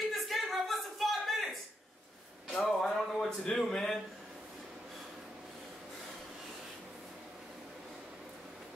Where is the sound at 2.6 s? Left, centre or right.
Centre.